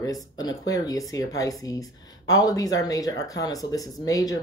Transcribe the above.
An Aquarius here, Pisces. All of these are major arcana. So this is major,